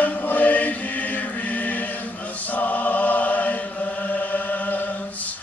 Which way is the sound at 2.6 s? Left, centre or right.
Left.